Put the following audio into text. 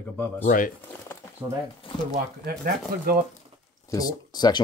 Above us. Right. So that could walk. That could go up. This section.